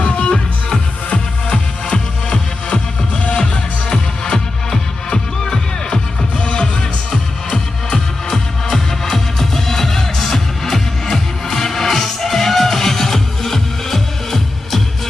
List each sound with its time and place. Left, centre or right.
0.0 s music: left
3.9 s music: left
6.5 s music: left
8.3 s music: centre